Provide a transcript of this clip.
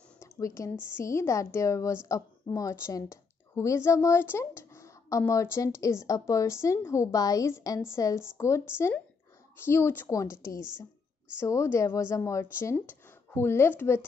We can see that there was a merchant. Who is a merchant? A merchant is a person who buys and sells goods in huge quantities. So there was a merchant who lived with